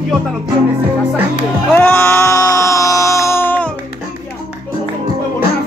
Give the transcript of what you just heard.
Idiota, lo tienes en la sangre. ¡Oh! Todos son huevonazos.